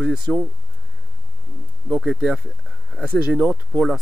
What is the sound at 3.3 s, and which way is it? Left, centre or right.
Speech, centre.